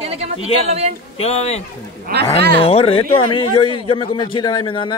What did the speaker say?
Tiene que masticarlo bien. ¿Qué va bien? Ah, no, reto a mí, yo me comí el chile, nadie me da nada.